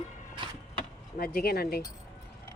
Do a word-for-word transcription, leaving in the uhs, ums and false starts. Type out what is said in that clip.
మజ్జిగేనండి.